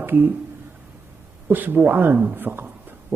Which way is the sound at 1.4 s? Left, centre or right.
Right.